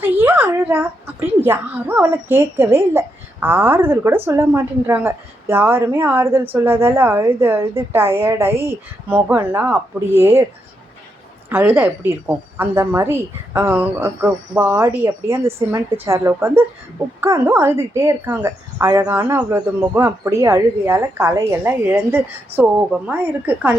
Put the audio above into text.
ஏன் அழுறா அப்படின்னு யாரும் அவளை கேட்கவே இல்லை. ஆறுதல் கூட சொல்ல மாட்டேன்றாங்க. யாருமே ஆறுதல் சொல்லாதால அழுது அழுது டயர்டாகி முகம்லாம் அப்படியே அழுதா எப்படி இருக்கும் அந்த மாதிரி வாடி அப்படியே அந்த சிமெண்ட்டு சேரில் உட்காந்தும் அழுதுகிட்டே இருக்காங்க. அழகான அவளது முகம் அப்படியே அழுகையால் களையெல்லாம் இழந்து சோகமாக இருக்குது.